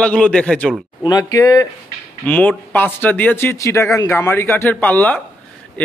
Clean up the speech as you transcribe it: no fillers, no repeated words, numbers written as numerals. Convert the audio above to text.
পাল্লাগুলো দেখাই চলুন। ওনাকে মোট 5টা দিয়েছি চিটাগাং গামারি কাঠের পাল্লা।